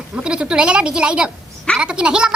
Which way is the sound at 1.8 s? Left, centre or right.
Centre.